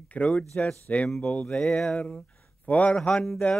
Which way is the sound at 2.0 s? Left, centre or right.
Left.